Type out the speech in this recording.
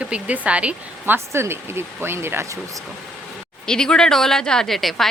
Pick the sorry, మస్తుంది. ఇది పోయింది రా, చూసుకో. ఇది కూడా డోలా జార్జెటే.